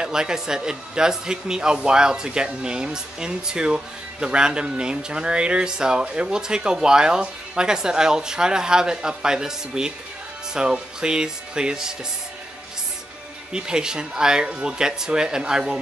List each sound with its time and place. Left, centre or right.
0.0 s speech: centre
13.5 s speech: centre